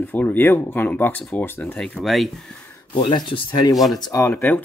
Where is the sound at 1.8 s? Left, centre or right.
Centre.